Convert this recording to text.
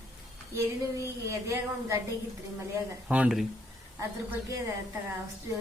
ಎದೆ ನೋವಿಗೆ ಎದೆಯಾಗ ಒಂದ್ ಗಡ್ಡೆ ಆಗಿತ್ರಿ ಮನ್ಯಾಗ. ಹ್ಞೂ ರೀ. ಅದ್ರ ಬಗ್ಗೆ ಔಷಧಿ.